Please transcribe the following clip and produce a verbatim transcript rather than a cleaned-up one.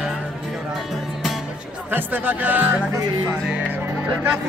Feste vaganti.